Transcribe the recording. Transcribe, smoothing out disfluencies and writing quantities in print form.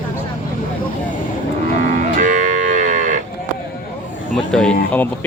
เอามาเตยเอามา